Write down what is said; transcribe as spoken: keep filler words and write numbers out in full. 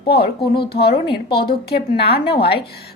পর কোনো ধরনের পদক্ষেপ না নেওয়ায়।